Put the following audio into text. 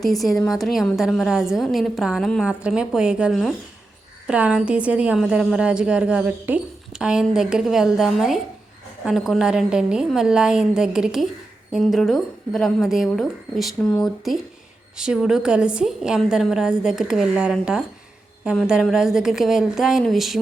తీసేది మాత్రం యమధర్మరాజు. నేను ప్రాణం మాత్రమే పోయగలను, ప్రాణం తీసేది యమధర్మరాజు గారు కాబట్టి ఆయన దగ్గరికి వెళ్దామని అనుకున్నారంటండి. మళ్ళీ ఆయన దగ్గరికి ఇంద్రుడు, బ్రహ్మదేవుడు, విష్ణుమూర్తి, శివుడు కలిసి యమధర్మరాజు దగ్గరికి వెళ్ళారంట. యమధర్మరాజు దగ్గరికి వెళ్తే ఆయన విషయం.